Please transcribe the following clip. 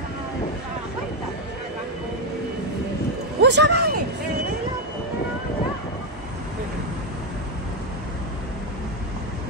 ¡Escúchame!